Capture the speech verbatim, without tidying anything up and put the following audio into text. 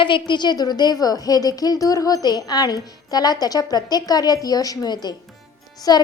व्यक्तीचे दुर्दैव हे देखील दूर होते आणि त्याला त्याच्या प्रत्येक कार्यात यश मिळते. सर.